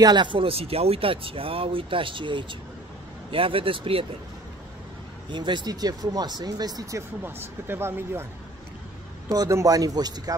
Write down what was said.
Le-a folosit. Ia uitați, ia uitați ce e aici. Ia vedeți, prieteni. Investiție frumoasă, investiție frumoasă, câteva milioane. Tot în banii voștri, că